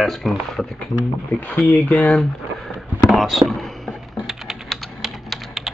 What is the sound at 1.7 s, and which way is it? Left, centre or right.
Speech, left.